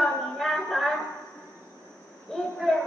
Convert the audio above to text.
皆さん、いつ